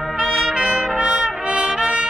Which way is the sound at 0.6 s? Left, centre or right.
Right.